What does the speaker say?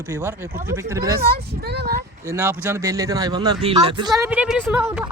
Köpeği var ve kurt köpekleri biraz Var, şurada da var. Ne yapacağını belli eden hayvanlar değillerdir. Atlara binebilirsin orada.